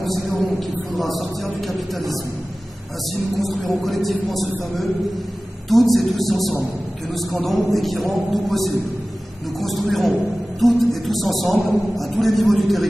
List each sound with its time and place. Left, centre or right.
0.0 s a man's voice: centre
3.3 s a man's voice: centre